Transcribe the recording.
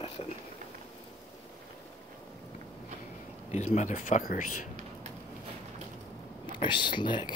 Nothing. These motherfuckers are slick.